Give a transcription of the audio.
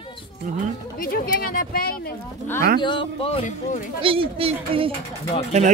Bicho, ¿quién anda peine? Ay, Dios, pobre, pobre. Se me